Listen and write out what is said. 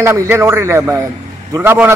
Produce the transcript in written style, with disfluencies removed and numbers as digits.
ನಮ್ಮ ಇಲ್ಲೇ ನೋಡ್ರಿ, ಇಲ್ಲಿ ದುರ್ಗಾಭವನ.